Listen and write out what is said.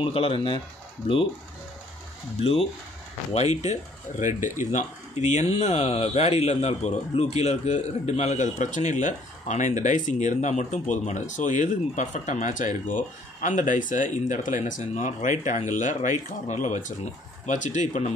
மூணு கலர் என்ன? Blue, blue, white, red. இதுதான். இது என்ன வேறு இருந்தாலும் போதும். ப்ளூ கீழே இருக்குது, ரெட்டு மேலே இருக்குது, அது பிரச்சனை இல்லை. ஆனால் இந்த டைஸ் இங்கே இருந்தால் மட்டும் போதுமானது. ஸோ எது பர்ஃபெக்டாக மேட்ச் ஆகிருக்கோ அந்த டைஸை இந்த இடத்துல என்ன செய்யணும், ரைட் ஆங்கிளில் ரைட் கார்னரில் வச்சிடணும். வச்சுட்டு இப்போ நம்ம